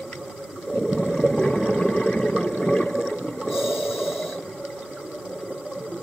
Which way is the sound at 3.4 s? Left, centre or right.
Centre.